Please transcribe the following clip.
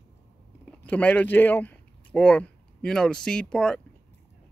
Tomato gel, or, you know, the seed part.